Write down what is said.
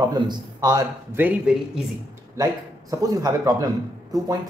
Problems are very, very easy. Like suppose you have a problem 2.